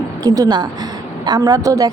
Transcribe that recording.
কিন্তু না, আমরা তো।